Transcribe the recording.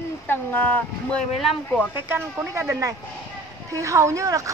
Tầng 10, 15 của cái căn Conic Garden này thì hầu như là.